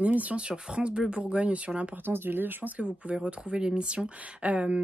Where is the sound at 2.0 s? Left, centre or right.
Right.